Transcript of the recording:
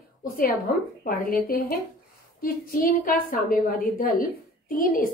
उसे अब हम पढ़ लेते हैं कि चीन का साम्यवादी दल तीन।